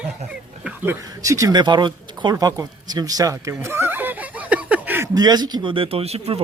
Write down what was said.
네, 시키면 내 바로 콜 받고 지금 시작할게. 네가 시키고 내 돈 10불.